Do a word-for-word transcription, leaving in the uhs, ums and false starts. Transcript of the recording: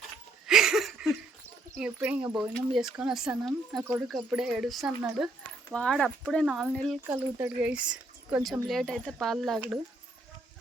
ఇప్పుడు ఇంకా భోజనం చేసుకొని వస్తాను. నా కొడుకు అప్పుడే ఏడుస్తున్నాడు. వాడు అప్పుడే నాలుగు నెలలు కలుగుతాడు గైస్. కొంచెం లేట్ అయితే పాలు తాగడు.